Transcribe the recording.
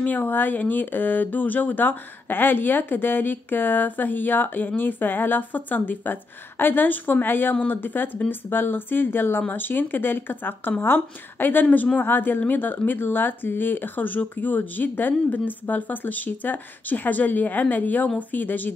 جميعها يعني ذو جودة عالية، كذلك فهي يعني فعالة في التنظيفات. أيضا شوفوا معايا منظفات بالنسبة للغسيل ديال la machine، كذلك كتعقمها. أيضا مجموعة ديال المظلات اللي خرجوا cute جدا بالنسبة لفصل الشتاء، شي حاجة اللي عملية ومفيدة جدا.